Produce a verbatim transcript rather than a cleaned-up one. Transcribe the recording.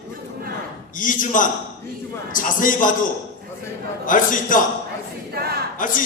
이 주만 자세히 봐도 알 수 있다. 알 수.